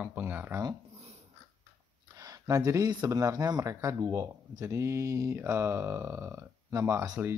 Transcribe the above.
Pengarang. Nah, jadi sebenarnya mereka duo. Jadi nama asli.